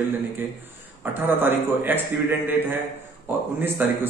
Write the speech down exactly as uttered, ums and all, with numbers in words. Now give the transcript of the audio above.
लेने के। अठारह तारीख को ex dividend date है और उन्नीस तारीख को।